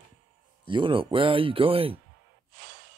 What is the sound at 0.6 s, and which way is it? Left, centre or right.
Speech, right.